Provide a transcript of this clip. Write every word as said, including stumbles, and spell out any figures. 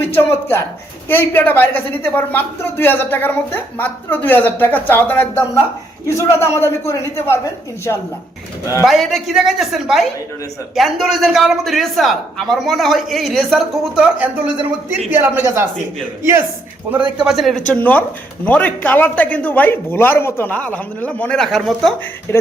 চমৎকার। এই পেয়ারটা বাইরের কাছে নিতে পারবেন মাত্র দুই হাজার টাকার মধ্যে, মাত্র দুই হাজার টাকা। চাওয়া দাম একদম না, কিছুটা দামাদামি করে নিতে পারবেন ইনশাল্লাহ। ভাই, এটা কি দেখা যাচ্ছেন ভাই? এটা রেসার। অ্যান্ডোলজেন কালারের মধ্যে রেসার। আমার মনে হয় এই রেসার কবুতর অ্যান্ডোলজেনের মধ্যে তিন পেয়ার আপনার কাছে আছে। তিন পেয়ার। ইয়েস, বন্ধুরা দেখতে পাচ্ছেন, এটা হচ্ছে নর। নরের কালারটা কিন্তু ভাই ভোলার মতো না, আলহামদুলিল্লাহ, মনে রাখার মতো এটা।